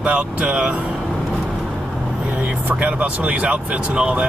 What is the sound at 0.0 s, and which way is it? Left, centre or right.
Speech, right.